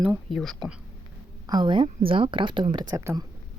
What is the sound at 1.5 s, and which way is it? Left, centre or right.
Speech, right.